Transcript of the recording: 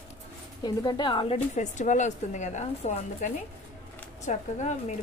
ఎందుకంటే already festival వస్తుంది కదా, సో అందుకని చక్కగా మీరు.